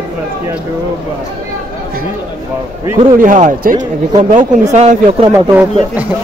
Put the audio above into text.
Nasikia doba. Kuruli haya, cheki Gikomba huku ni safi, hakuna matope.